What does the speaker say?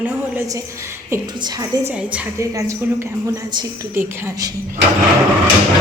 মনে হলো যে একটু ছাদে যাই, ছাদের গাছগুলো কেমন আছে একটু দেখে আসি।